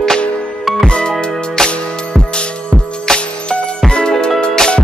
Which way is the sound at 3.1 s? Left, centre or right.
Centre.